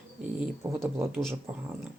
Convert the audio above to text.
І погода була дуже погана.